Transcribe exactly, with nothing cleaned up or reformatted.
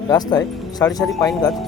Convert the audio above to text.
রাস্তায় সারি সারি পাইন গাছ।